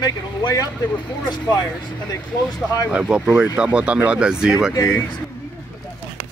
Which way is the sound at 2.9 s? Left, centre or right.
Centre.